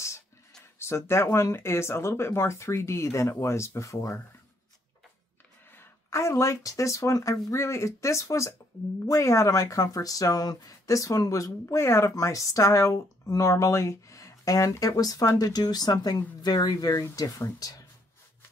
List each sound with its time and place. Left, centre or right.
0.7 s speech: left
5.7 s speech: left